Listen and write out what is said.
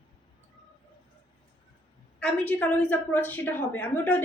আমি যে কালো হিজাব পরে আছি সেটা হবে, আমি ওটাও।